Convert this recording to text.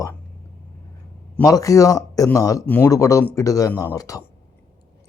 മറയ്ക്കുക എന്നാൽ മൂടുപടം ഇടുക എന്നാണ് അർത്ഥം.